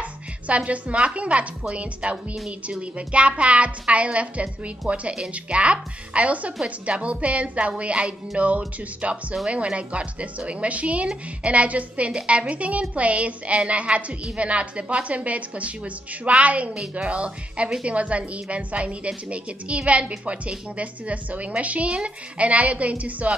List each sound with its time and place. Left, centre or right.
0.0 s a woman's voice: right